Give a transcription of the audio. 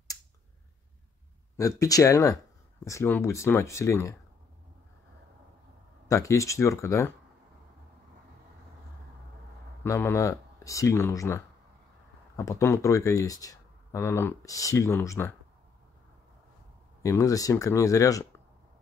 Это печально, если он будет снимать усиление. Так, есть четверка, да? Нам она сильно нужна. А потом и тройка есть. Она нам сильно нужна. И мы за 7 камней заряжем.